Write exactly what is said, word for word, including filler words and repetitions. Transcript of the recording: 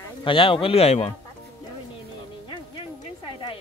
ขยายออกไปเรื่อยบ่ เดี๋ยวนี่นี่นี่ยังยังยังใส่ได้